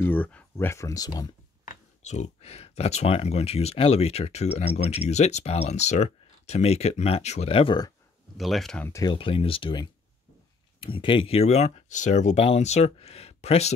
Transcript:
Pure reference one. So that's why I'm going to use elevator 2, and I'm going to use its balancer to make it match whatever the left-hand tailplane is doing. Okay, here we are, servo balancer. Press the